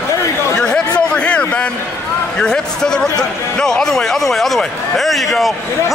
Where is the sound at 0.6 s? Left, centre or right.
Centre.